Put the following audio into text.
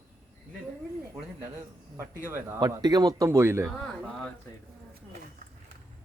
ഇല്ല, പൊളിഞ്ഞില്ല. അത് പട്ടിക പോയതാ. പട്ടിക മൊത്തം പോയില്ലേ? ആ സൈഡ്.